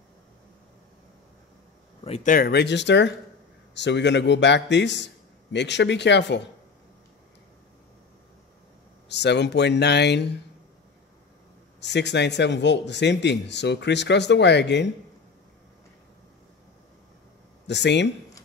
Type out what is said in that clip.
Right there, register. So we're gonna go back this. Make sure, be careful. 7.9697 volt, the same thing. So crisscross the wire again. The same.